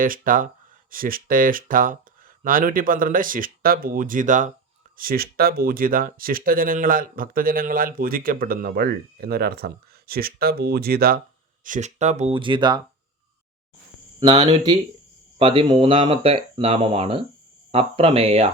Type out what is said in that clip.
ശിഷ്ടേഷ്ഠ ശിഷ്ടേഷ്ഠ. 412 ശിഷ്ടപൂജിത ശിഷ്ടപൂജിത, ശിഷ്ടജനങ്ങളാൽ ഭക്തജനങ്ങളാൽ പൂജിക്കപ്പെടുന്നവൾ എന്നൊരർത്ഥം. ശിഷ്ടപൂജിത ശിഷ്ടപൂജിത. 413-ാമത്തെ നാമമാണ് അപ്രമേയ.